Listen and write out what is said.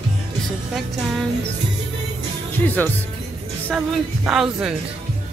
Disinfectants. Jesus, 7,000.